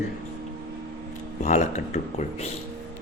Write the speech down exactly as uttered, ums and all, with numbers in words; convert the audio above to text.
வாழ கற்றுக்கொள்.